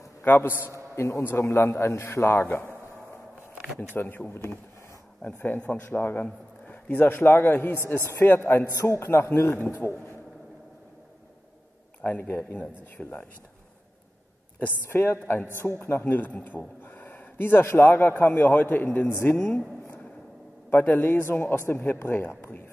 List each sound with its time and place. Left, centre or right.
0.5 s a man's voice: left
3.9 s a man's voice: left
4.3 s a man's voice: left
5.2 s a man's voice: left
12.2 s a man's voice: left
14.9 s a man's voice: left
19.0 s a man's voice: left
20.7 s a man's voice: left
21.1 s a man's voice: left